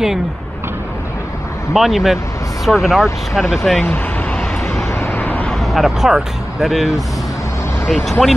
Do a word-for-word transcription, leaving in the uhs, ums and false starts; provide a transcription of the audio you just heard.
Monument, sort of an arch kind of a thing, at a park that is a twenty